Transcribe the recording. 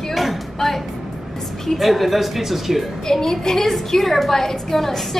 Cute, but this pizza. This pizza's cuter. It is cuter, but it's gonna sit.